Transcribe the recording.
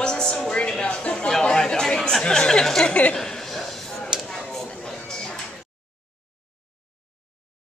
Wasn't so worried about them not wanting the train station.